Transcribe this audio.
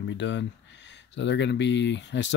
To be done. So they're going to be, I still